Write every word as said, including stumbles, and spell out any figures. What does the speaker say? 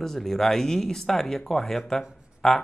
Brasileiro. Aí estaria correta a